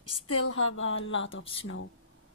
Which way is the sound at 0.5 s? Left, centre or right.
Left.